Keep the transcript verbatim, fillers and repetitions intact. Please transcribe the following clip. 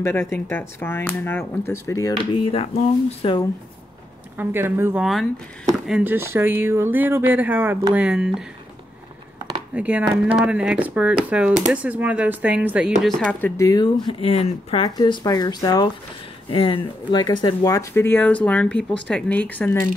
But I think that's fine, and I don't want this video to be that long, so I'm gonna move on and just show you a little bit of how I blend. Again, I'm not an expert, so this is one of those things that you just have to do and practice by yourself. And like I said, watch videos, learn people's techniques, and then